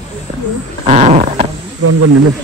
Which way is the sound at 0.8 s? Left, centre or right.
Right.